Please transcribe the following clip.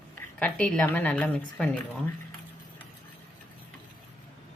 கட்டி இல்லாமல் நல்லா மிக்ஸ் பண்ணிடுவோம்.